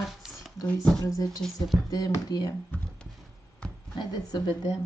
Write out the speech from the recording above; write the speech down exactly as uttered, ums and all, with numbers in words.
Marți, doisprezece septembrie. Haideți să vedem.